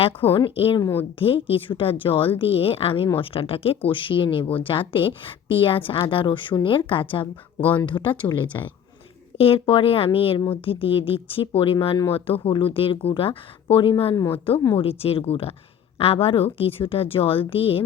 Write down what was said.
এখন এর মধ্যে কিছুটা জল দিয়ে আমি মশলাটাকে কষিয়ে নেব, যাতে পেঁয়াজ, আদা, রসুনের কাঁচা গন্ধটা চলে যায়। এরপরে আমি এর মধ্যে দিয়ে দিচ্ছি পরিমাণ মতো হলুদের গুঁড়া, পরিমাণ মতো মরিচের গুঁড়া। আবারও কিছুটা জল দিয়ে।